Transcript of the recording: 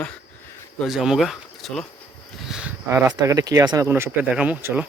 তো যামুগা, চলো। আর রাস্তাঘাটে কী আছে না তোমরা সবটাই দেখামো, চলো।